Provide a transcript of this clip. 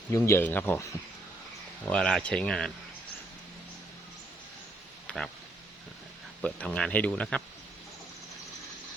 ยุ่งเหยิงครับผม เวลาใช้งาน ครับ เปิดทำงานให้ดูนะครับ